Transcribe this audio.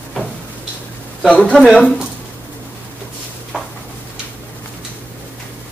자, 그렇다면.